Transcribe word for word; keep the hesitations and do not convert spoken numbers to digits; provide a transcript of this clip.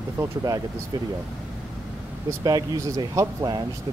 The filter bag at this video. This bag uses a hub flange that